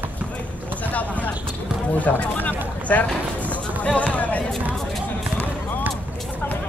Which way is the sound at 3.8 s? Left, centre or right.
Left.